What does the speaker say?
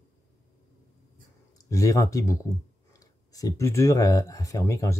Je les remplis beaucoup. C'est plus dur à fermer quand je